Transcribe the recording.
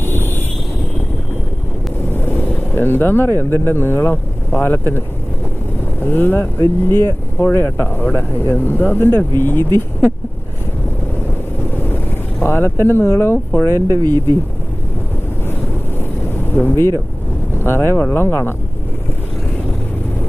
എന്താണെന്നറിയാം ഇതിന്റെ നീളം പാലത്തിന്? നല്ല വലിയ പുഴയാട്ടോ അവിടെ. എന്താ അതിന്റെ വീതി, പാലത്തിന്റെ നീളവും പുഴേന്റെ വീതിയും ഗംഭീരം. നിറയെ വെള്ളം കാണാം.